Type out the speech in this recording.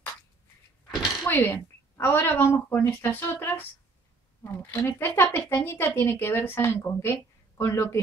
Muy bien, ahora vamos con estas otras. Vamos con esta. Esta pestañita tiene que ver, ¿saben con qué? Con lo que